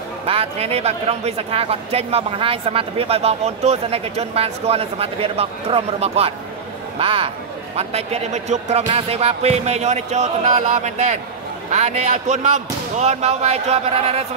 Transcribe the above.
បាទថ្ងៃនេះបាទក្រុមវិសាខាគាត់ចេញមកបង្ហាញសមត្ថភាពឲ្យបងប្អូនទស្សនិកជនបានស្គាល់នូវសមត្ថភាពរបស់ក្រុមរបស់គាត់។ បាទបន្តិចទៀតនេះមើលជួបក្រុមណាសេវា2មេញនេះចូលតំណល្អមែនទែន។ បាទនេះឲ្យគួនមុំគួនមកវាយជាប់រណ។